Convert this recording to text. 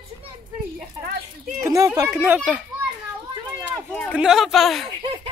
Кнопа, Кнопа. Кнопа.